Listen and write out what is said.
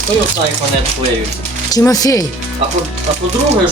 Хто його знає, як вони відклеюються. Тимофей. А по-друге,